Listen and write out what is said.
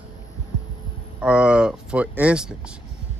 For instance,